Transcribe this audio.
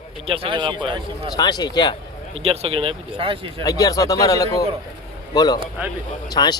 1100 ગ્રામ આપો. 86 ક્યાં? 1100 ગ્રામ આપી દો. 1100 તમારા લખો, બોલો. 86.